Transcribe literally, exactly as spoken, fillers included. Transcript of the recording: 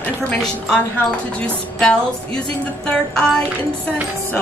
Information on how to do spells using the third eye incense. So.